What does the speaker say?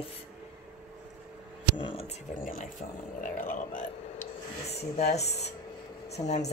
Let's see if I can get my phone over there a little bit. You see this? Sometimes.